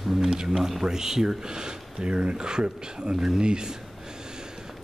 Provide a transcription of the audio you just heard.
Remains are not right here. They are in a crypt underneath.